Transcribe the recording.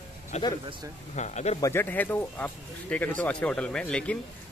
अगर बेस्ट है। हाँ, अगर बजट है तो आप स्टे कर सकते हो अच्छे होटल में, लेकिन।